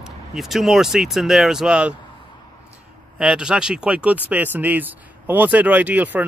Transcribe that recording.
You've two more seats in there as well. There's actually quite good space in these. I won't say they're ideal for an